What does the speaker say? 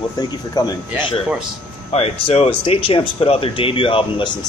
Well, thank you for coming. For sure. Yeah, of course. All right, so State Champs put out their debut album, Less Than